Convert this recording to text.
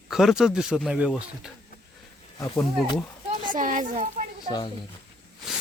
खर्चच दिसत नाही व्यवस्थित. आपण बघू. 6,000. 6,000.